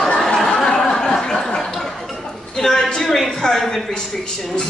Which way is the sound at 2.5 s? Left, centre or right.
Centre.